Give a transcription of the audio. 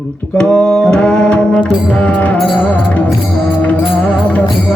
Tukaram Tukaram Ram.